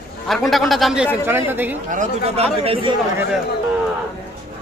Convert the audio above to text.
আর কোনটা কোনটা দাম দিয়েছেন চলেন তো দেখি। আরো দুটো দাম দেখাইছি।